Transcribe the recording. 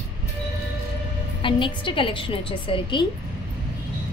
And next collection వచ్చేసరికి.